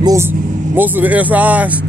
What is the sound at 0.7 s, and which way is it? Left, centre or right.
Speech, centre.